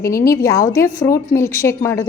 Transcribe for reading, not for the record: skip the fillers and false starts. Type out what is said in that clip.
ನೀವು ಯಾವುದೇ fruit milk shake ಮಾಡಿದ್ರು.